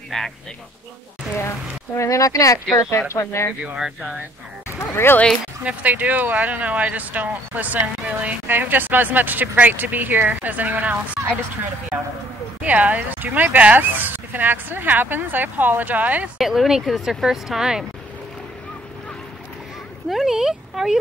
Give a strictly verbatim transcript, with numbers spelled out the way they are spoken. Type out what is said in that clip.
Acting. Yeah. I mean, they're not gonna act perfect when they're... Give you a hard time? Not really. And if they do, I don't know, I just don't listen, really. I have just as much to right to be here as anyone else. I just try to be out of the way. Yeah, I just do my best. If an accident happens, I apologize. Get Looney because it's her first time. Looney, how are you?